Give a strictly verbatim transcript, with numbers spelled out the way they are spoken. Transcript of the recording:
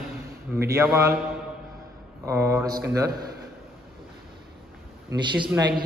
Media वाल और इसके अंदर निशिस्त बनाई गई।